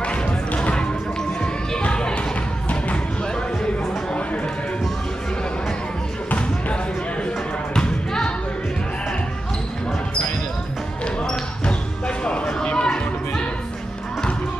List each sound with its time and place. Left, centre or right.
0.0 s music: left
1.4 s a sound: left
7.7 s basketball bounce: centre
12.6 s chatter: left